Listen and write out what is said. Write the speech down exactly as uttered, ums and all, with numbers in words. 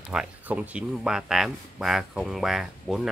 Thoại không chín ba tám ba không ba bốn.